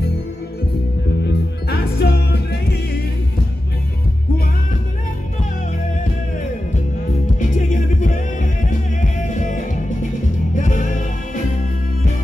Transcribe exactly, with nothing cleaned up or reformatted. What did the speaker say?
A sonreír cuando el amor llegue a mi puerta.